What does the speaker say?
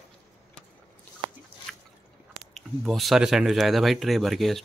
बहुत सारे सैंडविच आए थे भाई, ट्रे भर के।